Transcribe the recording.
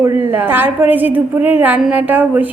করলাম। তারপরে যে দুপুরের রান্নাটাও বসিয়ে।